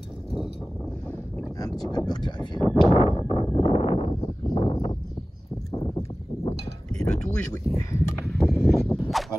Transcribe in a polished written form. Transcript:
Un petit peu de beurre clarifié. Et le tour est joué. Voilà.